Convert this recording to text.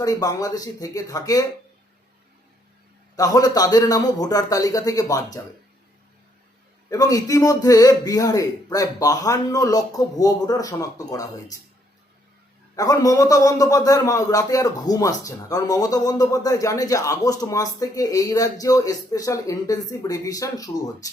বাংলাদেশি থেকে থাকে, তাহলে তাদের নামও ভোটার তালিকা থেকে বাদ যাবে। এবং ইতিমধ্যে বিহারে প্রায় 52 লক্ষ ভুয়ো ভোটার শনাক্ত করা হয়েছে। এখন মমতা বন্দ্যোপাধ্যায়ের রাতে আর ঘুম আসছে না, কারণ মমতা বন্দ্যোপাধ্যায় জানে যে আগস্ট মাস থেকে এই রাজ্যেও special intensive revision শুরু হচ্ছে।